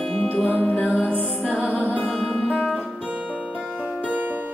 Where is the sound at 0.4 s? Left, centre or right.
Left.